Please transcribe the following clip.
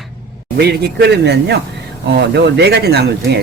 물이 이렇게 끓으면요, 요 네 가지 나물 중에.